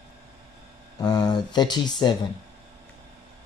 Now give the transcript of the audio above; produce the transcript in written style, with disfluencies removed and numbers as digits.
37.